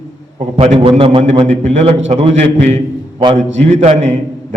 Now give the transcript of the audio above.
ఒక 10-100 మంది పిల్లలకు చదువు చెప్పి వారి జీవితాన్ని.